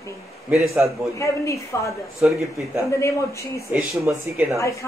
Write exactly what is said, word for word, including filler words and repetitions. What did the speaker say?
मेरे साथ बोलिए। Heavenly Father, स्वर्गीय पिता, in the name of Jesus, यीशु मसीह के नाम। I come.